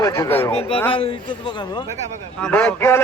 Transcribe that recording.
डोक्याला.